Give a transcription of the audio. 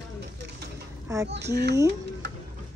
Aquí.